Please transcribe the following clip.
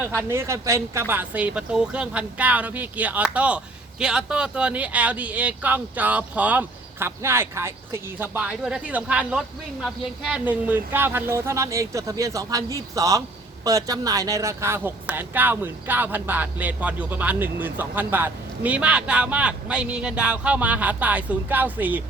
คันนี้ก็เป็นกระบะ 4 ประตูเครื่อง1,900นะพี่เกียร์ออโต้ เกียร์ออโต้ตัวนี้ LDA กล้องจอพร้อม ขับง่ายขายขี่สบายด้วยและที่สำคัญรถวิ่งมาเพียงแค่ 19,000 โลเท่านั้นเองจดทะเบียน 2022 เปิดจำหน่ายในราคา 699,000 บาท เรทผ่อนอยู่ประมาณ 12,000 บาท มีมากดาวน์มาก ไม่มีเงินดาวน์เข้ามาหาต่าย 094